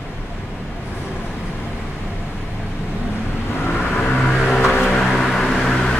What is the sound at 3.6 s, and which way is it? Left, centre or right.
Vehicle, left.